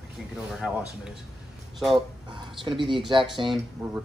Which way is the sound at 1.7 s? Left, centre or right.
Centre.